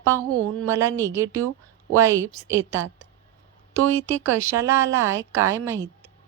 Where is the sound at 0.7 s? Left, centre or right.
Centre.